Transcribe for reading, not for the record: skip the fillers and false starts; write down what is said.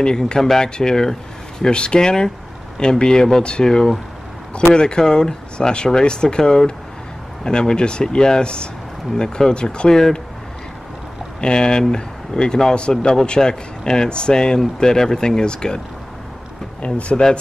And you can come back to your scanner and be able to clear the code slash erase the code, and then we just hit yes, and the codes are cleared. And we can also double check, and it's saying that everything is good. And so that's